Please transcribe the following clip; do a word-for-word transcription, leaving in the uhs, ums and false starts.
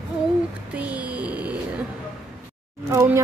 Ух ты! А у меня